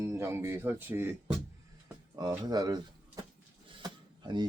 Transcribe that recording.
장비 설치 회사를 한